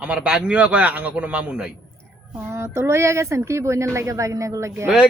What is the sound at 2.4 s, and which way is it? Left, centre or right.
Speech, right.